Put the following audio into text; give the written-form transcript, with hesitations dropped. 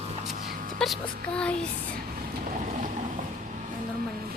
Тепер спускаюсь. Я нормально.